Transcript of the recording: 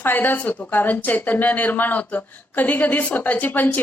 फायदाच होतो, कारण चैतन्य निर्माण होतं. कधी कधी स्वतःची पण.